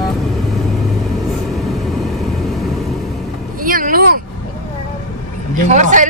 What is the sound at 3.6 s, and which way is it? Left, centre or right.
Vehicle, right.